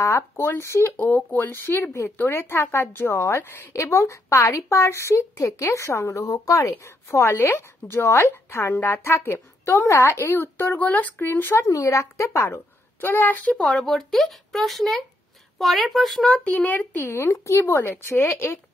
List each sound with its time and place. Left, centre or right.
0.0 s speech: left
0.9 s speech: left
11.5 s speech: left
13.6 s speech: centre
16.4 s speech: centre
17.1 s speech: left